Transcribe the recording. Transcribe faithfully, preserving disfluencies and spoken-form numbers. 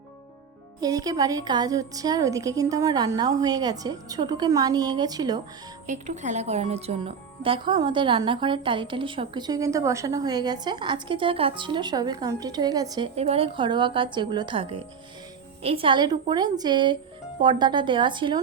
এদিকে বাড়ির কাজ হচ্ছে আর ওদিকে কিন্তু আমার রান্নাও হয়ে গেছে। ছোটুকে মা নিয়ে গেছিলো একটু খেলা করানোর জন্য। দেখো আমাদের রান্নাঘরের টালি টালি সব কিছুই কিন্তু বসানো হয়ে গেছে। আজকে যা কাজ ছিল সবই কমপ্লিট হয়ে গেছে। এবারে ঘরোয়া কাজ যেগুলো থাকে, এই চালের উপরে যে পর্দাটা দেওয়া ছিল।